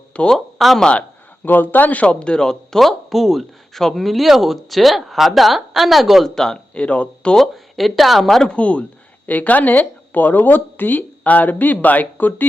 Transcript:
অর্থ আমার, গলতান শব্দের অর্থ ভুল। সব মিলিয়ে হচ্ছে হাদা আনা গলতান, এর অর্থ এটা আমার ভুল। এখানে পরবর্তী আরবি বাক্যটি।